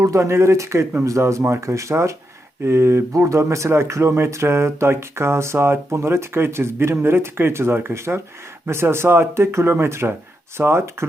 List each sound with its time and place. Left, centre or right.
0.0 s speech: right
1.0 s speech: right
2.6 s speech: right